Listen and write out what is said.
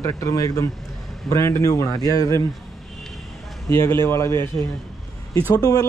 Tractor में एकदम brand new बना दिया रिम। ये अगले वाला भी ऐसे है। ये छोटू।